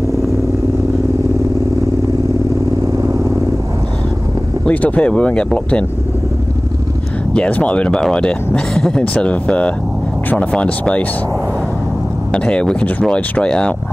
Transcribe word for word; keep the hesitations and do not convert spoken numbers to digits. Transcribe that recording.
At least up here we won't get blocked in. Yeah, this might have been a better idea instead of uh, trying to find a space. And here we can just ride straight out.